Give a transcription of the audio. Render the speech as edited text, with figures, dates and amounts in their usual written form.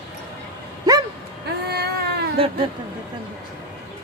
নাম। ধর, ধর, ধর, ধর, ধর।